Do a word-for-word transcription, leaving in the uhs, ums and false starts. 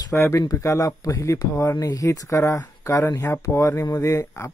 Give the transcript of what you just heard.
Soybean पिकाला पहिली फवारणी हीच करा, कारण ह्या फवारणीमध्ये.